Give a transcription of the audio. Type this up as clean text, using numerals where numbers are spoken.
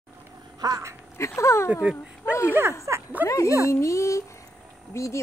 Ha. Berhentilah, Sat. Berhentilah. Ini video.